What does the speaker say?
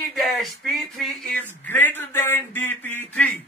Dash P3 is greater than dP3.